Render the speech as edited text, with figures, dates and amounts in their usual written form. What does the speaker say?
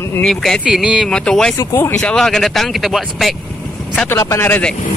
Ni bukan FC, ni motor Y suku. InsyaAllah akan datang kita buat spek 18 RZ.